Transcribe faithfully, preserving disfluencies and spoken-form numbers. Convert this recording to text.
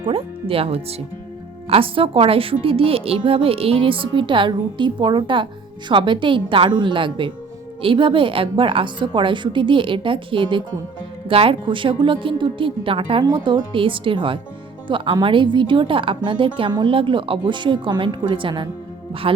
করে দেওয়া হচ্ছে। আস্ত কড়াইশুঁটি দিয়ে এইভাবে এই রেসিপিটা রুটি পরোটা সবেতেই দারুণ লাগবে। এইভাবে একবার আস্ত কড়াইশুঁটি দিয়ে এটা খেয়ে দেখুন, গায়ের খোসাগুলো কিন্তু ঠিক ডাঁটার মতো টেস্টের হয়। তো আমার এই ভিডিওটা আপনাদের কেমন লাগলো অবশ্যই কমেন্ট করে জানান। ভালো।